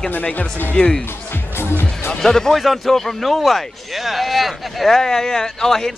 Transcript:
In the magnificent views. So the boys on tour from Norway. Yeah. Yeah. Oh, hence.